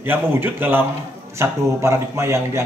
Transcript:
Ya, mewujud dalam satu paradigma yang dianggap.